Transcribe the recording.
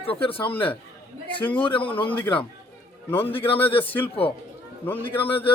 চোখের সামনে সিঙ্গুর এবং নন্দীগ্রামে যে শিল্প, নন্দীগ্রামে যে